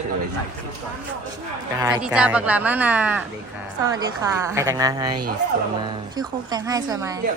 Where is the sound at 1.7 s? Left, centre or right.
Centre.